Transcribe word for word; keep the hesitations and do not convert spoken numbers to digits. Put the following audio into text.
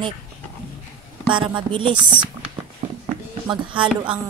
Para mabilis maghalo ang